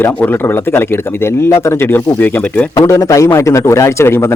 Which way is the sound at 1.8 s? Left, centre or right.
Left.